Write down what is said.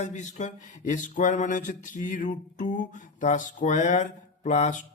B square. A square মানে হচ্ছে 3 √2 তার স্কোয়ার প্লাস।